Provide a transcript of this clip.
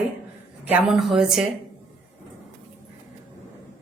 কেমন হয়েছে।